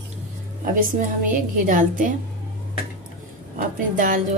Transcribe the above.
अब इसमें हम ये घी डालते हैं। अपनी दाल जो।